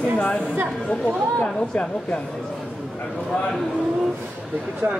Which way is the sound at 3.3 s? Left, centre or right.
Centre.